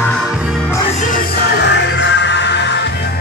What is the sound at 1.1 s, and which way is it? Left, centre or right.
Music, left.